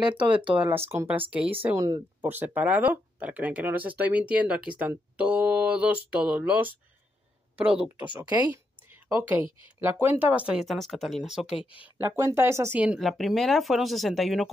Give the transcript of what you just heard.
De todas las compras que hice por separado, para que vean que no les estoy mintiendo. Aquí están todos los productos, ¿ok? Ok, la cuenta, basta, ahí están las Catalinas, ok. La cuenta es así, en la primera fueron 61.